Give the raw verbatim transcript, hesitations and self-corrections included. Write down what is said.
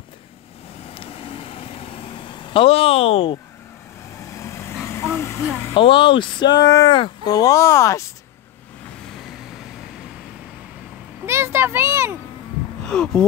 Hello! Hello, sir! We're lost! There's the van!